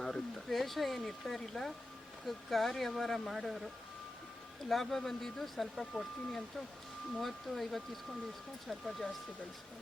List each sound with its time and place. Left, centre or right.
0.0 s a sound: centre
0.5 s speech: centre
7.2 s speech: centre